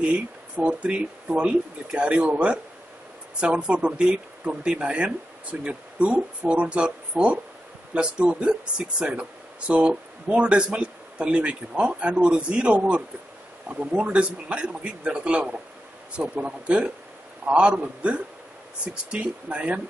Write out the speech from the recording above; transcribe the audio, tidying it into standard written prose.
8 4 3 12, இங்கே carry over. 7 4 28 29. So இங்கே 2 4 1 are 4 plus 2 வந்து 6 ஆகிடும். ஸோ 3 டெசிமல் தள்ளி வைக்கணும். அண்ட் ஒரு ஜீரோவும் இருக்கு. அப்போ 3 டெசிமல்னா நமக்கு இந்த இடத்துல வரும். ஸோ அப்போ நமக்கு ஆர் வந்து 69.